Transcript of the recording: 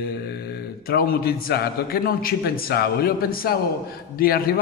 traumatizzato che non ci pensavo. Io pensavo di arrivare.